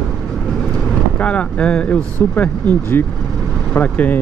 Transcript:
Cara, eu super indico para quem